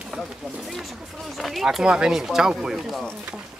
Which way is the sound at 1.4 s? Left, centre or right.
Centre.